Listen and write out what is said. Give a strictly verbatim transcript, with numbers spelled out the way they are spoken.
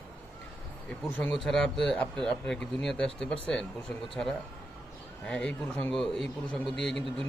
এই পুরুষাঙ্গ ছাড়া আপনি আপনার আপনারা কি দুনিয়াতে আসতে পারছেন পুরুষাঙ্গ ছাড়া? হ্যাঁ, এই পুরুষাঙ্গ এই পুরুষাঙ্গ দিয়ে কিন্তু দুনিয়া।